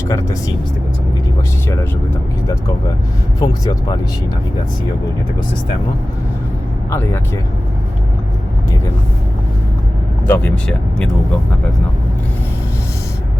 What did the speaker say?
Kartę SIM, z tego, co mówili właściciele, żeby tam jakieś dodatkowe funkcje odpalić i nawigacji i ogólnie tego systemu. Ale jakie? Nie wiem. Dowiem się niedługo na pewno.